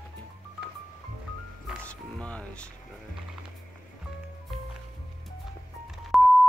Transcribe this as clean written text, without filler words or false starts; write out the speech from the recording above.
It's much, right?